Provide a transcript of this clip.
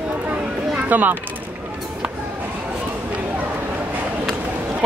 Toma.